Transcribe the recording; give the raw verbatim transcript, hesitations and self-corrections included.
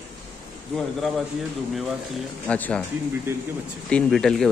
दो हैदराबादी है, दो मेवाती है। अच्छा। तीन बीटेल के बच्चे। तीन बीटल के।